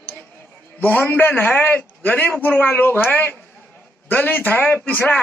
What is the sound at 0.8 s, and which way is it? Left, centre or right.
A man's voice, left.